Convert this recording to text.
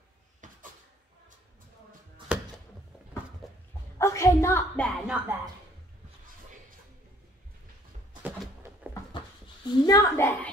Okay, not bad, not bad. Not bad.